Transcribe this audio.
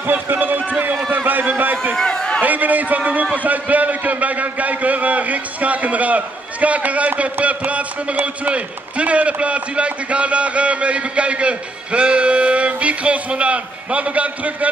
Post nummer 255. Eveneens van de Roepers uit Berlicum. Wij gaan kijken hoor, Rick Schakenraad. Schaken rijdt op plaats nummer 2. De derde plaats die lijkt te gaan naar, even kijken, de Wiekros vandaan. Maar we gaan terug naar